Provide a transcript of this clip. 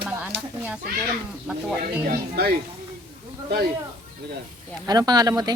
Mga anak niya, siguro matuwa din. Tay! Tay! Kaya Anong pangalan mo, te?